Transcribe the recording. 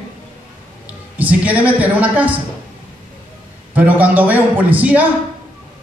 Y se quiere meter en una casa. Pero cuando ve a un policía,